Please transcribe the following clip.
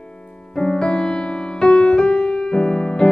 (no speech)